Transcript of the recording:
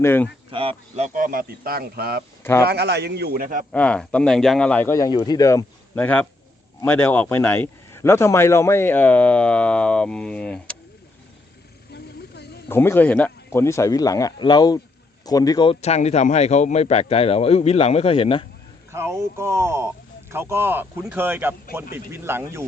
หนึ่ง ครับ แล้วก็มาติดตั้งครับ ครับ ยางอะไรยังอยู่นะครับ ตำแหน่งยางอะไหล่ก็ยังอยู่ที่เดิมนะครับ ไม่ได้เอาออกไปไหน แล้วทำไมเราไม่ผมไม่เคยเห็นนะคนที่ใส่วินหลังอะแล้วคนที่เขาช่างที่ทำให้เขาไม่แปลกใจเหรอว่าเอ้ยวินหลังไม่ค่อยเห็นนะ เขาก็คุ้นเคยกับคนติดวินหลังอยู่